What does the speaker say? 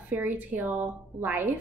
fairy tale life.